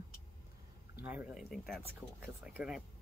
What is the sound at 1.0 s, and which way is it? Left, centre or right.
Speech, centre.